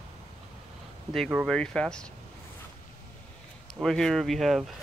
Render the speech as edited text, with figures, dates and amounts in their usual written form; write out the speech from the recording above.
They grow very fast. Over here we have